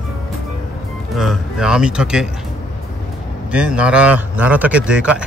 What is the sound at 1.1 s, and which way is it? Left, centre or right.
Speech, centre.